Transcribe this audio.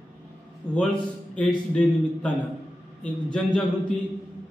World AIDS day निमित्तानं एक जनजागृती.